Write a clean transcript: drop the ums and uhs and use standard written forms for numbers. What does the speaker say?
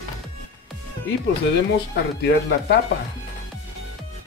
Y procedemos a retirar la tapa.